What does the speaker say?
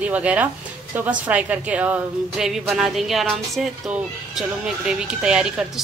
वगैरह। तो बस फ्राई करके ग्रेवी बना देंगे आराम से। तो चलो मैं ग्रेवी की तैयारी करती हूँ।